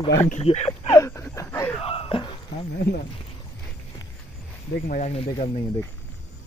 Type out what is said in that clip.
भाग गया। हम है ना, देख मजाक नहीं, देख अब नहीं है, देख।